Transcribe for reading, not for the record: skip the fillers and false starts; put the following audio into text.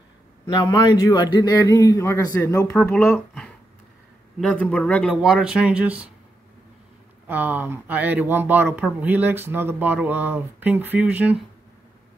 Now, mind you, I didn't add any, like I said, no purple up. Nothing but regular water changes. I added one bottle of Purple Helix, another bottle of Pink Fusion.